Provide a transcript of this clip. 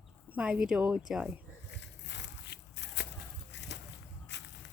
My video จอย.